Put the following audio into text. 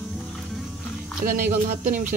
ಇದನ್ನು ಈಗ ಒಂದು 10 ನಿಮಿಷ.